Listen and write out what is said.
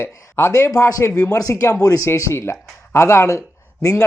അതേ ഭാഷയിൽ വിമർശിക്കാൻ പോലും ശേഷിയില്ല. അതാണ് നിങ്ങൾ.